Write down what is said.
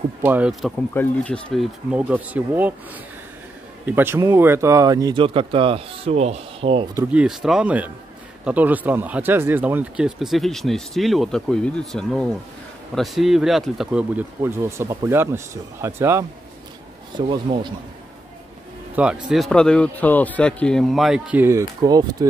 Покупают в таком количестве много всего. И почему это не идет как-то все в другие страны, это тоже странно. Хотя здесь довольно-таки специфичный стиль, вот такой, видите, ну, в России вряд ли такое будет пользоваться популярностью, хотя все возможно. Так, здесь продают всякие майки, кофты.